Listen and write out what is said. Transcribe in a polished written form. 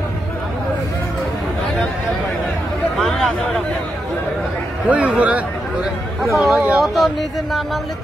ওই উপরে। অত নিজে না নামলে।